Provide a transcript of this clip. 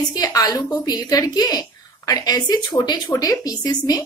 इसके आलू को पील करके और ऐसे छोटे छोटे पीसेस में।